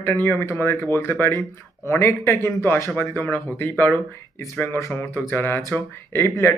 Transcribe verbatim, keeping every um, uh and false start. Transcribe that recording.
নিয়েও আমি তোমাদেরকে বলতে পারি অনেকটা কিন্তু আশাবাদী তোমরা হতেই পারো ইস্টবেঙ্গল সমর্থক যারা আছো এই প্লেয়ার।